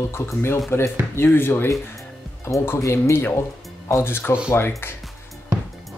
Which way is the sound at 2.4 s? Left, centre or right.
Left.